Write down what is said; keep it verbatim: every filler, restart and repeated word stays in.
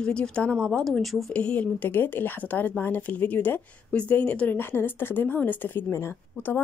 الفيديو بتاعنا مع بعض ونشوف إيه هي المنتجات اللي هتتعرض معانا في الفيديو ده وازاي نقدر ان إحنا نستخدمها ونستفيد منها. وطبعا.